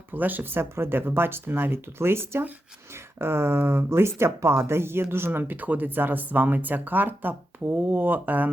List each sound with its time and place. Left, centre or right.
0.1 s speech: right